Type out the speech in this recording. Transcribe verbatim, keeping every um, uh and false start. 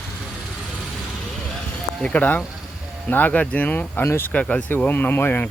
ఇక్కడ నాగార్జున, అనుష్క కలిసి ఓం నమో వెంకట.